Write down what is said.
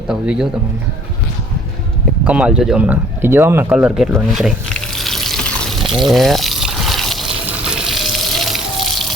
બતાવું જો તમે હમણાં. એક કમાલ જોજો હમણાં, એ જો હમણાં કલર કેટલો નીકળે. એ.